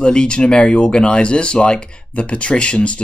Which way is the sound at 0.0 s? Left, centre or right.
Centre.